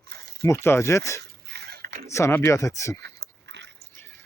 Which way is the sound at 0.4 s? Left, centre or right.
Left.